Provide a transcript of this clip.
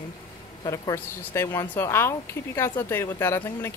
But of course, it's just day one, so I'll keep you guys updated with that. I think I'm going to